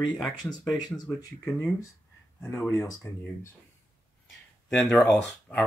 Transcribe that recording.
Action spaces which you can use and nobody else can use. Then there are